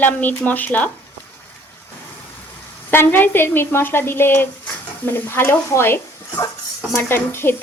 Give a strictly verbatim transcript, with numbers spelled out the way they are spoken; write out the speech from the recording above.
Meet মশলা, সানরাইজের meet মশলা দিলে মানে ভালো হয় মাটন খেতে।